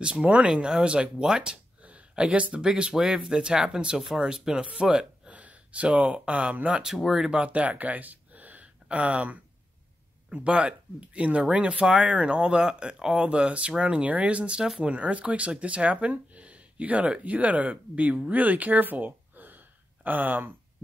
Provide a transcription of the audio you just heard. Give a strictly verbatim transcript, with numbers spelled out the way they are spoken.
This morning, I was like, what? I guess the biggest wave that's happened so far has been a foot. So, um, not too worried about that, guys. Um, but in the Ring of Fire and all the all the surrounding areas and stuff, when earthquakes like this happen, you gotta you gotta be really careful. Um,